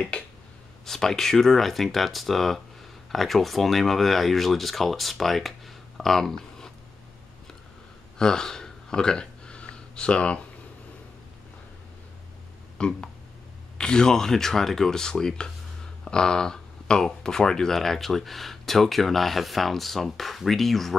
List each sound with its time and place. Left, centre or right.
0.8 s speech: centre
8.2 s a sound: centre
12.7 s speech: centre